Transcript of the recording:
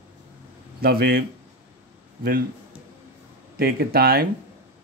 The wave will take a time.